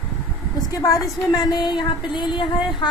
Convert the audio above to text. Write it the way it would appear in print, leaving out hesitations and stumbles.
उसके बाद इसमें मैंने यहाँ पे ले लिया है।